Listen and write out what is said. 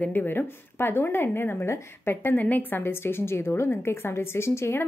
വരും. അപ്പോൾ അതുകൊണ്ട് തന്നെ നമ്മൾ പെട്ടെന്ന് തന്നെ എക്സാം രജിസ്ട്രേഷൻ ചെയ്തോളൂ. നിങ്ങൾക്ക് എക്സാം രജിസ്ട്രേഷൻ ചെയ്യണം.